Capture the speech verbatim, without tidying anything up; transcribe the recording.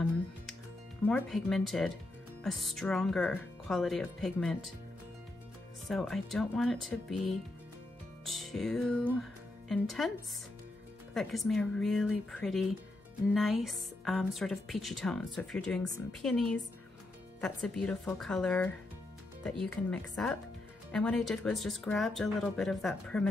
Um, more pigmented, a stronger quality of pigment. So I don't want it to be too intense, but that gives me a really pretty, nice um, sort of peachy tone. So if you're doing some peonies, that's a beautiful color that you can mix up. And what I did was just grabbed a little bit of that permanent